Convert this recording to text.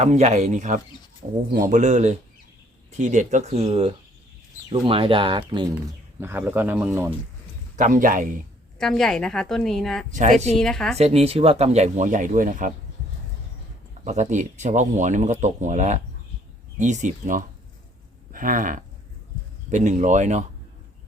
กำใหญ่นี่ครับโอ้โหหัวเบ้อเร่อเลย ทีเด็ดก็คือลูกไม้ dark หนึ่งนะครับ แล้วก็น้ำเมืองนนท์กำใหญ่ กำใหญ่นะคะ ต้นนี้นะ ใช่ เซตนี้นะคะ เซตนี้ชื่อว่ากำใหญ่หัวใหญ่ด้วยนะครับ ปกติเฉพาะหัวเนี่ยมันก็ตกหัวละ20เนาะ5เป็น100เนาะ